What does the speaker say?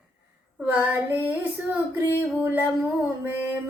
వాలి సుగ్రీవులము.